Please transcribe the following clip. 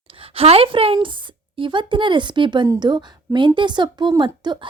hi friends, ಇವತ್ತಿನ recipe ಬಂದು ಮೆಂತ್ಯ ಸೊಪ್ಪು ಮತ್ತು